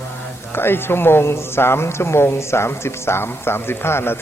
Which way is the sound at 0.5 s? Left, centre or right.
Left.